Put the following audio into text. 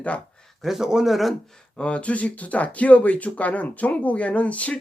그래서 오늘은 주식 투자 기업의 주가는 종국에는